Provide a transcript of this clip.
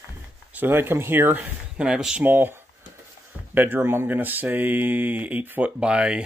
So then I come here, and I have a small bedroom. I'm going to say 8 foot by